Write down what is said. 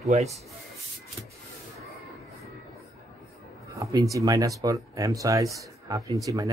Twice, half inch minus for M size, half inch minus.